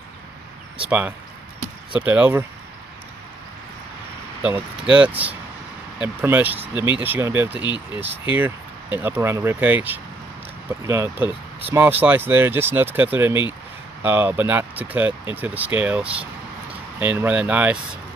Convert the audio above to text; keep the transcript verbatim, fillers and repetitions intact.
Spine. Flip that over. Don't look at the guts. And pretty much the meat that you're gonna be able to eat is here and up around the rib cage. But you're gonna put a small slice there, just enough to cut through the meat, uh, but not to cut into the scales. And run that knife.